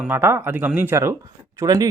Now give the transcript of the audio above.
అనమాట. అది గమనించారు. చూడండి.